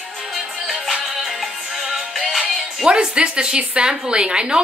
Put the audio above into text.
What is this that she's sampling? I know